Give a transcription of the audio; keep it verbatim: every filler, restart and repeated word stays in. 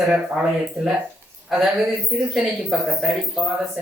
ஆலயத்தில், அதாவது திருத்தணிக்கு பக்கத்தாடி பாத.